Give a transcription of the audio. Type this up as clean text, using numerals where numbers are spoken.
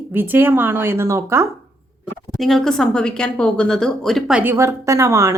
വിജയമാണോ എന്ന് നോക്കാം. നിങ്ങൾക്ക് സംഭവിക്കാൻ പോകുന്നത് ഒരു പരിവർത്തനമാണ്.